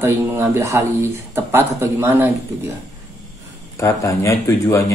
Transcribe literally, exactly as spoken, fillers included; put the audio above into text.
Atau ingin mengambil alih tempat atau gimana gitu dia. Katanya tujuannya.